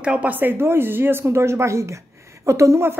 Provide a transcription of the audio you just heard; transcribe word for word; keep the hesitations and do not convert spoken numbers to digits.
Eu passei dois dias com dor de barriga. Eu tô numa